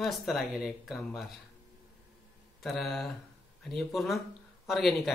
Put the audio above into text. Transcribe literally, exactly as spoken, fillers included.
मस्त लागेल एक नंबर. तर आणि हे पूर्ण ऑर्गॅनिक आहे.